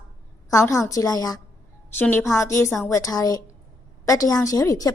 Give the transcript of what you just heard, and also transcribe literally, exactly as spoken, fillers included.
ခေါင်းထောင်ကြည့်လိုက်ရာယူနီဖောင်းအပြည့်စုံဝတ်ထားတဲ့ပတ်တရောင်ရဲတွေဖြစ်။